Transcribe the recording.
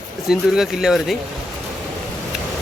Sindhudurg किल्ल्यावरती.